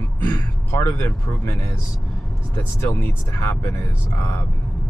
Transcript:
Part of the improvement is that still needs to happen is